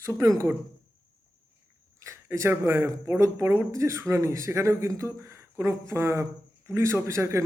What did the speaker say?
Supreme court. এছাড়া পরবর্তী যে শুনানি, সেখানেও কিন্তু কোনো পুলিশ অফিসারকে।